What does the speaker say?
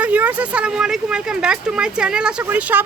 Viewers, আসসালামু আলাইকুম, welcome back to my channel. আশা করি সব